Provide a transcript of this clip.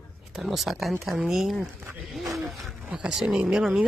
Estamos acá en Tandil, vacaciones de invierno.